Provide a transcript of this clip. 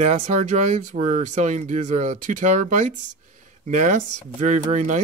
NAS hard drives we're selling, these are 2 terabytes. NAS, very, very nice.